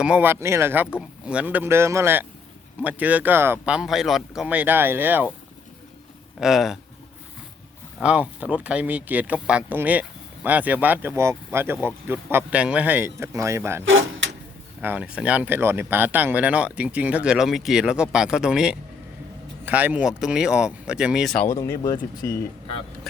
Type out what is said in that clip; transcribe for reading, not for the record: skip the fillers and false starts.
มาวัดนี่แหละครับ ก็เหมือนเดิมๆนั่นแหละ มาเจอก็ปั๊มไพลอตก็ไม่ได้แล้ว เออ เอาถ้ารถใครมีเกียรติก็ปักตรงนี้ มาเสียบาสจะบอกจุดปรับแต่งไว้ให้สักหน่อยบาน เอาเนี่ยสัญญาณไพลอตนี่ป๋าตั้งไว้แล้วเนาะจริงๆ ถ้าเกิดเรามีเกียรติเราก็ปักเข้าตรงนี้ คลายหมวกตรงนี้ออกก็จะมีเสาตรงนี้เบอร์14 ครับ